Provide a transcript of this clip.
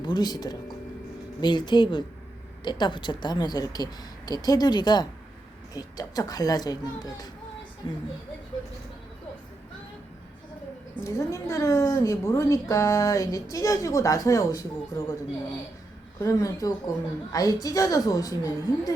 모르시더라고. 매일 테이블 뗐다 붙였다 하면서 이렇게 테두리가 이렇게 쩍쩍 갈라져 있는데도. 이제 손님들은 이게 모르니까 이제 찢어지고 나서야 오시고 그러거든요. 그러면 조금 아예 찢어져서 오시면 힘들.